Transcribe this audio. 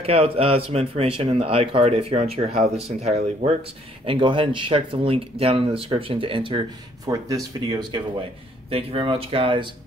Check out some information in the iCard if you're unsure how this entirely works, and go ahead and check the link down in the description to enter for this video's giveaway. Thank you very much, guys.